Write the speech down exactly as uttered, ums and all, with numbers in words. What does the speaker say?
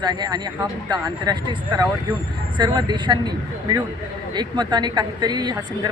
आहे आणि हा मुद्दा आंतरराष्ट्रीय स्तरावर घेऊन सर्व देशांनी मिळून एकमताने काहीतरी ह्या संदर्भात.